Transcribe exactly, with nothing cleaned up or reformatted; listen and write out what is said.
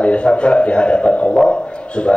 Alaihi Wasallam kelak di hadapan Allah Subhanahu.